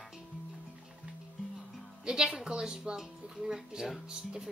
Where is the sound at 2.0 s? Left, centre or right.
Right.